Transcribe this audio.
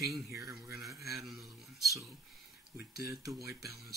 Chain here, and we're going to add another one. So we did the white balance.